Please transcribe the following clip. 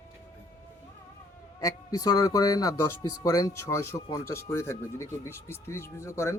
এক piece order করেন আর 10 piece করেন 650 করে থাকবে। যদি কেউ 20 পিস 30 পিসও করেন।